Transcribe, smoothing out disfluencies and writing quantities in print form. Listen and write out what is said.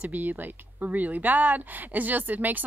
To be like really bad. It's just it makes